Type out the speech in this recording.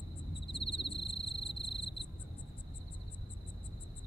(no speech)